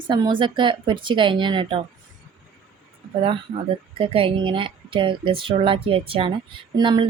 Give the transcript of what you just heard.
സമൂസൊക്കെ പൊരിച്ച് കഴിഞ്ഞാണ് കേട്ടോ. അപ്പോൾ അതൊക്കെ കഴിഞ്ഞിങ്ങനെ ഗസ്റ്റ് റോളാക്കി വെച്ചാണ്. പിന്നെ നമ്മൾ.